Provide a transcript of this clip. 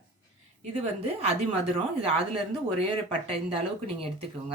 இது வந்து அதிமதுரம். இது அதுலேருந்து ஒரே ஒரு பட்டை இந்த அளவுக்கு நீங்கள் எடுத்துக்கோங்க.